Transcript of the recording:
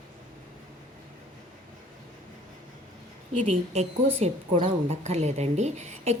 ఇది ఎక్కువసేపు కూడా ఉండక్కర్లేదండి.